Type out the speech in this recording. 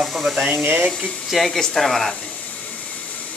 आपको बताएंगे कि चाय किस तरह बनाते हैं।